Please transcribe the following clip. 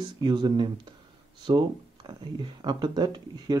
Username. So after that, here.